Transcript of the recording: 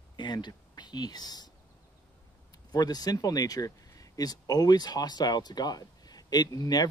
and peace. For the sinful nature is always hostile to God. It